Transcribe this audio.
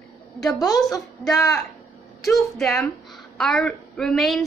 The both of the two of them are remain.